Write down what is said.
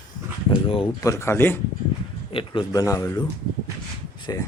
જો ઉપર ખાલી એટલું જ બનાવેલું છે.